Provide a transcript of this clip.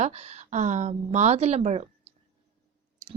மாதுளம்பழம்.